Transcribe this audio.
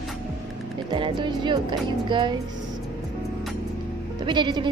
Dia tak nak tunjuk kat you guys. Tapi dia ada tulis.